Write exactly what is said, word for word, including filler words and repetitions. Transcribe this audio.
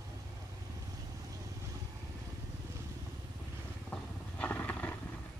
(no speech)